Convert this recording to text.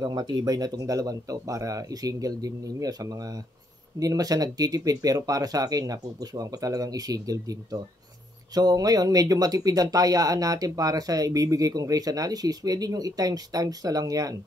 Matibay na itong dalawang to para i-single din ninyo sa mga, hindi naman sa nagtitipid, pero para sa akin, napupusuan ko talagang i-single din to. So ngayon, medyo matipid ang tayaan natin para sa ibibigay kong race analysis. Pwede nyo i-times times na lang yan.